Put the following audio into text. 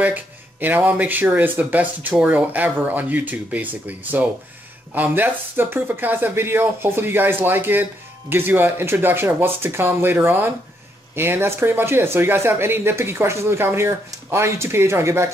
And I want to make sure it's the best tutorial ever on YouTube, basically. So that's the proof of concept video. Hopefully you guys like it. It gives you an introduction of what's to come later on. And that's pretty much it. So you guys have any nitpicky questions, leave a comment here on YouTube page. I'll get back.